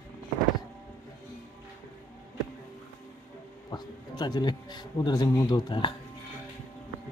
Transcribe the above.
पता चले उधर से मुंह धोता है।